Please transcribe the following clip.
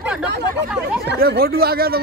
ये फोटो आ गया।